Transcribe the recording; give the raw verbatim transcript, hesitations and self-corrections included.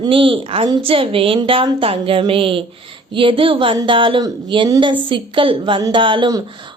நீ அஞ்ச வேண்டாம் தங்கமே. எது வந்தாலும், எந்த சிக்கல் வந்தாலும்.